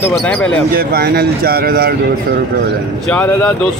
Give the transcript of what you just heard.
तो बताएं पहले आप। इनके फाइनल 4200 रुपये हो जाएंगे। 4200।